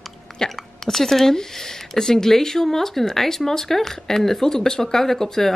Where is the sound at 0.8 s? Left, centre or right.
Centre.